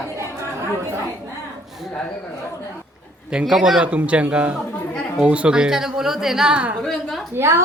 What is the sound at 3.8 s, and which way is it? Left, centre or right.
A woman's voice, centre.